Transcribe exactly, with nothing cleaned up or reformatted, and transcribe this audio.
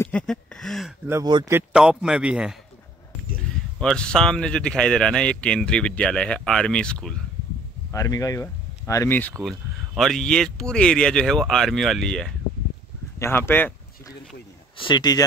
मतलब बोर्ड के टॉप में भी है। और सामने जो दिखाई दे रहा है ना, ये केंद्रीय विद्यालय है, army school, army का ही है, आर्मी स्कूल। और ये पूरी एरिया जो है वो आर्मी वाली है। यहाँ पे सिटीजन।